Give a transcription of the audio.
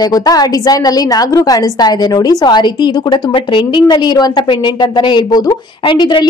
ಗೊತ್ತಾ, ಆ ಡಿಸೈನ್ ಅಲ್ಲಿ ನಾಗರು ಕಾಣಿಸ್ತಾ ಇದೆ ನೋಡಿ. ಸೊ ಆ ರೀತಿ ಇದು ಕೂಡ ತುಂಬಾ ಟ್ರೆಂಡಿಂಗ್ ನಲ್ಲಿ ಇರುವಂತ ಪೆಂಡೆಂಟ್ ಅಂತಾನೆ ಹೇಳ್ಬೋದು. ಅಂಡ್ ಇದರಲ್ಲಿ.